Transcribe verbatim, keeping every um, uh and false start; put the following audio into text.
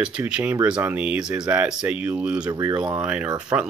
There's two chambers on these is that, say you lose a rear line or a front